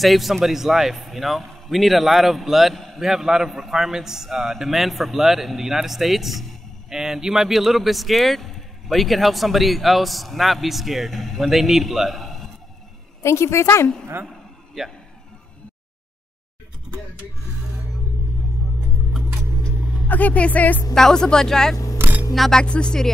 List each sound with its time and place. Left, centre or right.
0.0 s a man's voice: centre
13.2 s a woman's voice: left
14.2 s a sound: centre
20.1 s speech: left
20.9 s speech: centre
21.9 s camera: right
22.3 s speech: centre